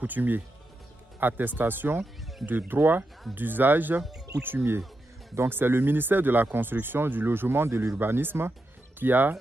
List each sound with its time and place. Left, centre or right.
0.0 s speech: right